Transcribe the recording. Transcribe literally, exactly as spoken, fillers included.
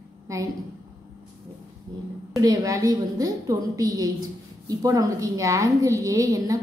Nine உடைய value வந்து twenty eight. இப்போ நம்மளுக்கு இங்கே ஆங்கிள் ஏ என்ன?